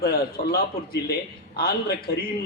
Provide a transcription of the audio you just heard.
ಸೊಲ್ಲಾಪುರ ಜಿಲ್ಲೆ, ಆಂಧ್ರ.